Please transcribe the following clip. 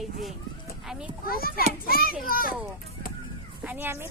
पाहिजे. आम्ही खूप छान छान खेळतो आणि आम्ही.